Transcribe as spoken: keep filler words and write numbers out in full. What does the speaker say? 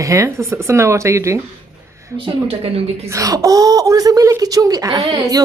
Ehe, so, so now what are you doing? Michelle, unataka niongee Kizungu? Oh, unasema ile kichungi. Ah, Eh, hiyo.